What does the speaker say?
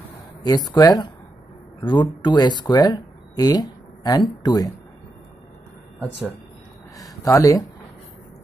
A square, root two a square, a and two a. আচ্ছা, তাহলে।